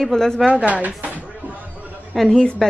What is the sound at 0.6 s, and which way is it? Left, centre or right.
Speech, right.